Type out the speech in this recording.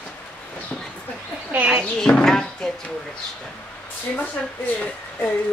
אני הכרתי את יולק שטיין. למשל.